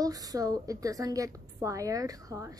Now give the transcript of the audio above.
Also, it doesn't get fired cause